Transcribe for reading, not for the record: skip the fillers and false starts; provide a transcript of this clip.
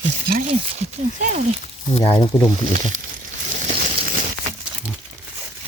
มาเห็นเสียงแซวเลย ยายลงไปดมอีกครับ